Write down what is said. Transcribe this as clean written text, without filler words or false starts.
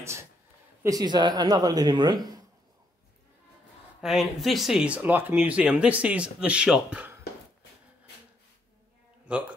This is another living room. And this is like a museum. This is the shop. Look,